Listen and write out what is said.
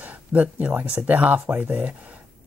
But, you know, like I said, they're halfway there.